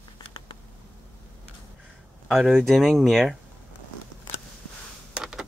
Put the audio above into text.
Auto dimming mirror.